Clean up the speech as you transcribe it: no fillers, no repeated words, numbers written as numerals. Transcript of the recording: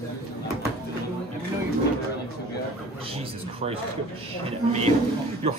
Jesus Christ, you scared the shit out of me. You're